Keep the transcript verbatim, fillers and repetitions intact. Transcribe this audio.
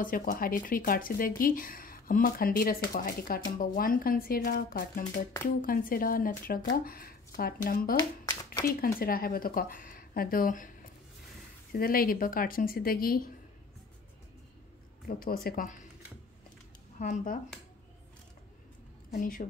ꯀꯣ ꯍꯥꯏꯗꯤ ꯊ꯭ꯔꯤ ꯀꯥꯔꯗꯁꯤꯗꯒꯤ ꯑꯃ ꯈꯟꯕꯤꯔꯁꯦꯀꯣ ꯍꯥꯏꯗꯤ card number one ꯈꯟꯁꯤꯔꯥ card number two ꯈꯟꯁꯤꯔꯥ ꯅꯠꯇ꯭ꯔꯒ card number three ꯈꯟꯁꯤꯔꯥ ꯍꯥꯏꯕꯗꯣꯀꯣ ꯑꯗꯣ ꯁꯤꯗ ꯂꯩꯔꯤꯕ ꯀꯥꯔꯗꯁꯤꯡꯁꯤꯗꯒꯤ ꯂꯧꯊꯣꯛꯑꯁꯦꯀꯣ ꯑꯍꯥꯟꯕ ꯑꯅꯤꯁꯨꯕ।